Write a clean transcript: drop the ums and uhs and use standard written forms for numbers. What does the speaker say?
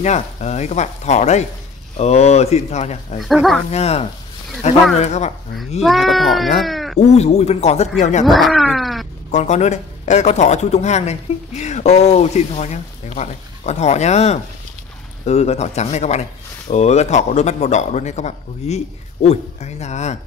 Nha. Đấy các bạn, thỏ đây. Xịn sò nha. Đấy, hai con nha. Hai con rồi đấy các bạn. Đấy, hai con thỏ nhá. Ui dồi, vẫn còn rất nhiều nha các bạn. Còn con nữa đây. Ê, con thỏ chui trong hang này. Ô, xịn thỏ nhá. Đây các bạn đây, con thỏ nhá. Ừ, con thỏ trắng này các bạn này. Ôi, con thỏ có đôi mắt màu đỏ luôn đấy các bạn. Ui, ui, ai là.